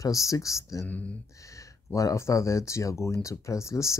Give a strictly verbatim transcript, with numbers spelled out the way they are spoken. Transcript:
Press six, then well after that you are going to press, let's say.